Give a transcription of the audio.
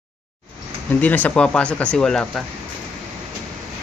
Hindi na siya pumapasok kasi wala ka.